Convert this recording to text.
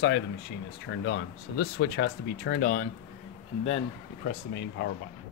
Side of the machine is turned on. So this switch has to be turned on, and then you press the main power button.